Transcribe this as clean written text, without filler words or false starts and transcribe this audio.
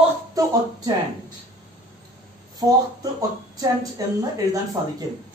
Fourth octant, fourth octant എന്ന് എഴുതാൻ സാധിക്കും.